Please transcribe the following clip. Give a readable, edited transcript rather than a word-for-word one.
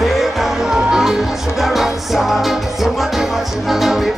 Sugar and salt. Some of them a.